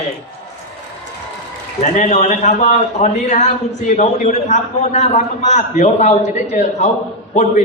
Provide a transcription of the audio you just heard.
และแน่นอนนะครับว่าตอนนี้นะฮะคุณซีน้องนิวนะครับก็น่ารักมากๆ เดี๋ยวเราจะได้เจอเขาบนเว